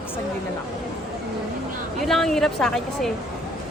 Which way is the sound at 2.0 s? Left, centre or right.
Centre.